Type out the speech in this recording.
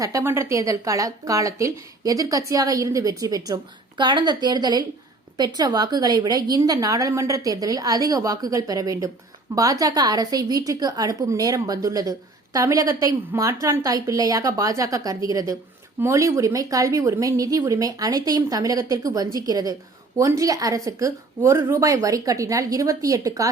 சட்டமன்ற தேர்தல் காலத்தில் எதிர்க்கட்சியாக இருந்து வெற்றி பெற்றோம். கடந்த தேர்தலில் பெற்ற வாக்குகளை விட இந்த நாடாளுமன்ற தேர்தலில் அதிக வாக்குகள் பெற வேண்டும். பாஜக அரசை வீட்டுக்கு அனுப்பும் நேரம் வந்துள்ளது. தமிழகத்தை மாற்றான் தாய் பிள்ளையாக பாஜக கருதுகிறது. மொழி உரிமை, கல்வி உரிமை, நிதி உரிமை அனைத்தையும் தமிழகத்திற்கு வஞ்சிக்கிறது. ஒன்றிய அரசுக்கு 1 ரூபாய் வரி கட்டினால் 28 காசு.